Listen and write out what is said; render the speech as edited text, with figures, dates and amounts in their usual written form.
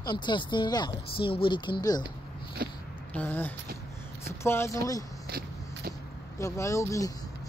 I'm testing it out, seeing what it can do. Surprisingly, the Ryobi